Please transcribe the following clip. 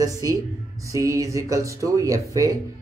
C. C is equals to FA.